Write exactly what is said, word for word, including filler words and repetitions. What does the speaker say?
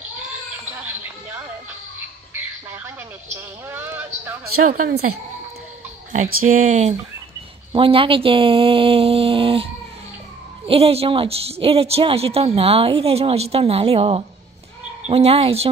Sao các mình xem à trên mua nhà cái gì ít đây trong là ít đây chia là chỉ tao nào ít đây trong là chỉ tao nào liều mua nhà.